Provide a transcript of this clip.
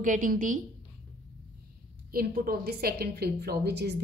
Getting the input of the second flip-flop, which is